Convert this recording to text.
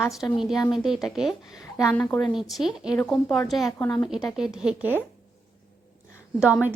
আঁচটা মিডিয়ামে দিয়ে এটাকে রান্না করে নিচ্ছি। এরকম পর্যায়ে এখন আমি এটাকে ঢেকে দমে।